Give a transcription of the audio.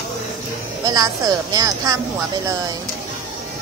เวลาเสิร์ฟเนี่ยข้ามหัวไปเลย